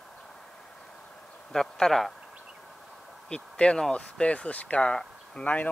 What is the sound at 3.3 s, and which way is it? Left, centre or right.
Speech, centre.